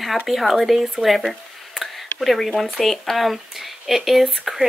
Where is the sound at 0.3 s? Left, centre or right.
Centre.